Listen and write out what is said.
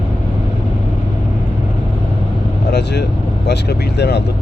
Aracı başka bir ilden aldık.